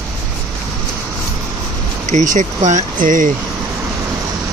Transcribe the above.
Kise kua̱ꞌa̱n.